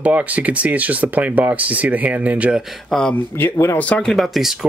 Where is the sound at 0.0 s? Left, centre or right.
Right.